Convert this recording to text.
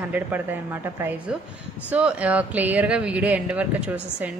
100 పడతాయి అనమాట price. So క్లియర్గా వీడియో ఎండ్ వరకు చూసేసేయండి.